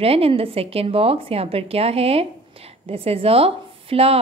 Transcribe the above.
In the second box, यहाँ पर क्या है? This is a flower.